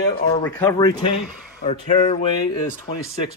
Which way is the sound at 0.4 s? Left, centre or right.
Centre.